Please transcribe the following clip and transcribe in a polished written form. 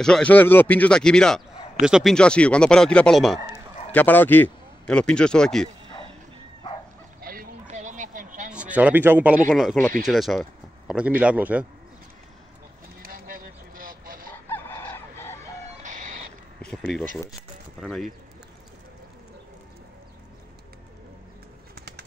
Eso de los pinchos de aquí, mira. De estos pinchos así, cuando ha parado aquí la paloma. ¿Qué ha parado aquí? En los pinchos estos de aquí. Hay un palomo con sangre. Se habrá pinchado algún palomo con la pinchera esa. Habrá que mirarlos, ¿eh? Esto es peligroso, ¿ves? Se paran ahí.